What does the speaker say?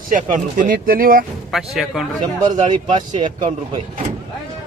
551 रुपये. नीट तर लिवा. 551 रुपये. 100 जाळी 551 रुपये.